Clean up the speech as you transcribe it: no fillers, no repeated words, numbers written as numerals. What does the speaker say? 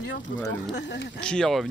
Voilà. Qui est revenu?